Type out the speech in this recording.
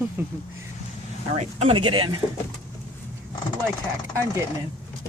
All right, I'm going to get in. Like heck, I'm getting in.